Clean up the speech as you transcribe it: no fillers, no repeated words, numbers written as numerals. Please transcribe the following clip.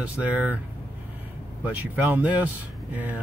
There, but she found this, and